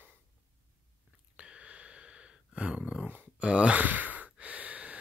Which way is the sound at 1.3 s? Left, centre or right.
Centre.